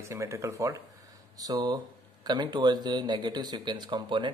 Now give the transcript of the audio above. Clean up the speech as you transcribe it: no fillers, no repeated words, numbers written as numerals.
Symmetrical fault. So coming towards the negative sequence component.